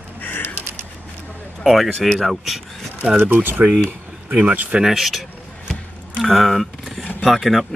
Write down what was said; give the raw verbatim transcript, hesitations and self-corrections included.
All I can say is ouch. Uh, the boot's pretty, pretty much finished. Um, packing up.